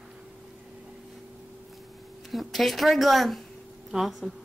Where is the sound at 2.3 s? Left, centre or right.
Centre.